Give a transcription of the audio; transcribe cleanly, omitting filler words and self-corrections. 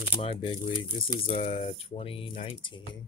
Here's my big league. This is 2019.